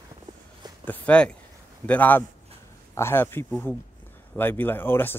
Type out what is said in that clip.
The fact that I have people who like be like, oh, that's a